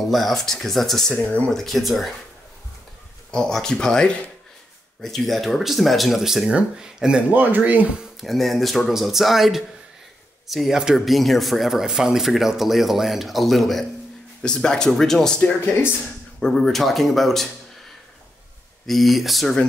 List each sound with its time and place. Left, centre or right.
0.0 s speech: centre
1.1 s speech: centre
1.5 s speech: centre
3.3 s speech: centre
7.3 s speech: right
8.0 s speech: centre
15.4 s speech: left
16.3 s speech: centre
18.9 s speech: centre